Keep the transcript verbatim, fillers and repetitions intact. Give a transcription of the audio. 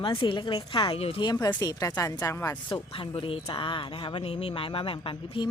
บอนสีเล็กๆค่ะ อยู่ที่อำเภอศรีประจันจังหวัดสุพรรณบุรีจ้านะคะ วันนี้มีไม้มาแบ่งปันพี่ๆ